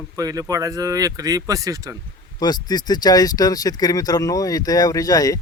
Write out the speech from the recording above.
पहिले पडायचं एकरी 35 टन. 35 ते 40 टन शेतकरी मित्रांनो इथे ॲव्हरेज आहे.